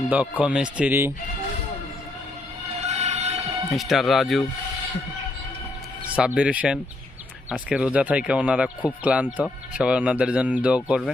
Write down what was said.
দক্ষ মিস্ত্রি মিস্টার রাজু, সাব্বির হোসেন। আজকে রোজা থেকে ওনারা খুব ক্লান্ত, সবাই ওনাদের জন্য দোয়া করবেন।